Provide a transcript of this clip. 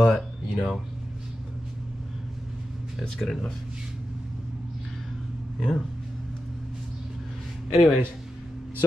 But, you know, it's good enough. Yeah. Anyways, so.